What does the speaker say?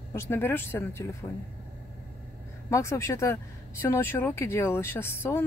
Может, наберешь себя на телефоне? Макс вообще-то всю ночь уроки делал, и сейчас сон.